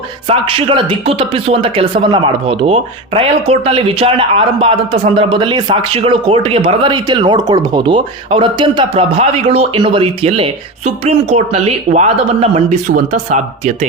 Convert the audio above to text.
ಸಾಕ್ಷಿಗಳ ದಿಕ್ಕು ತಪ್ಪಿಸುವಂತ ಕೆಲಸವನ್ನ ಮಾಡಬಹುದು. ಟ್ರಯಲ್ ಕೋರ್ಟ್ನಲ್ಲಿ ವಿಚಾರಣೆ ಆರಂಭ ಆದಂತ ಸಂದರ್ಭದಲ್ಲಿ ಸಾಕ್ಷಿಗಳು ಕೋರ್ಟ್ಗೆ ಬರದ ರೀತಿಯಲ್ಲಿ ನೋಡ್ಕೊಳ್ಬಹುದು. ಅವರು ಅತ್ಯಂತ ಪ್ರಭಾವಿಗಳು ಎನ್ನುವ ರೀತಿಯಲ್ಲೇ ಸುಪ್ರೀಂ ಕೋರ್ಟ್ನಲ್ಲಿ ವಾದವನ್ನ ಮಂಡಿಸುವಂತ ಸಾಧ್ಯತೆ.